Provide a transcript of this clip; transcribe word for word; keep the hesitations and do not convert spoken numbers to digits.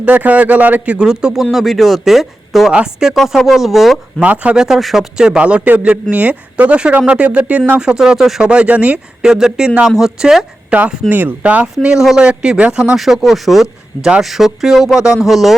দেখা হয়ে গেল আরেকটি গুরুত্বপূর্ণ ভিডিওতে। তো আজকে কথা বলবো মাথা ব্যথার সবচেয়ে ভালো ট্যাবলেট নিয়ে। তো দর্শক, আমরা ট্যাবলেটটির নাম সচরাচর সবাই জানি। ট্যাবলেটটির নাম হচ্ছে টাফনিল। টাফনিল হলো একটি ব্যথানাশক ওষুধ, যার সক্রিয় উপাদান হলো।